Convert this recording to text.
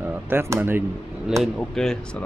Test màn hình lên ok, sau đó.